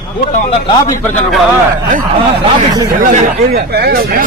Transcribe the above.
கூட்டம் வந்தா டிராபிக் பிரச்சனை கூடாதுல்ல.